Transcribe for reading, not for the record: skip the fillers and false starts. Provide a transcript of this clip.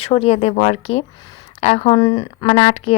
সরিয়ে দেবো আর কি। এখন মানে আটকে।